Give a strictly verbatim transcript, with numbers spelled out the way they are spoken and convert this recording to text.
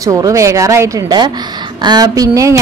ചോറ് വേകാറായിട്ടുണ്ട്. പിന്നെ.